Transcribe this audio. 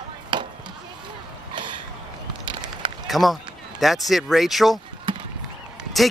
Come on. That's it, Rachel. Take